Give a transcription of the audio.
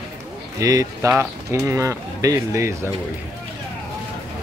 E tá uma beleza hoje.